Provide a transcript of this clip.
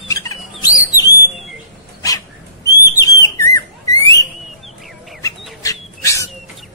(no speech)